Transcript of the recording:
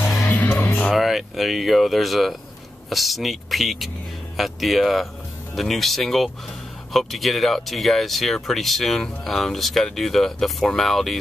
All right, there you go. There's a sneak peek at the new single. Hope to get it out to you guys here pretty soon. Just got to do the formalities.